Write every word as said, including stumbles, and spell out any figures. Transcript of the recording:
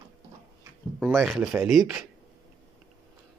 الله يخلف عليك.